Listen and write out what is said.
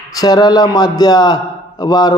చెరల మధ్య వారు.